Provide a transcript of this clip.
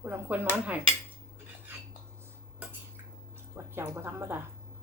ผู้ลางคนนอนไห้ ปวดแขวบ่ธรรมดา